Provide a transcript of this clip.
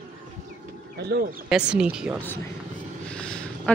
Hello. ऐसा नहीं किया उसने।